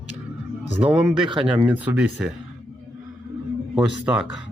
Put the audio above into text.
З новим диханням Mitsubishi. Ось так.